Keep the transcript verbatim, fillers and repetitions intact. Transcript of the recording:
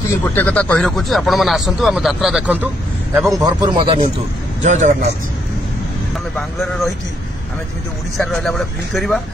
ଗୋଟେ କଥା କହି ରଖୁଛି, ଆପଣମାନେ ଆସନ୍ତୁ, ଆମ ଯାତ୍ରା ଦେଖନ୍ତୁ ଏବଂ ଭରପୁର ମଜା ନିଅନ୍ତୁ। ଜୟ ଜଗନ୍ନାଥ। ଆମେ ବାଙ୍ଗାଲୋରରେ ରହିକି ଆମେ ଯେମିତି ଓଡ଼ିଶାରେ ରହିଲା ବେଳେ ଫିଲ୍ କରିବା।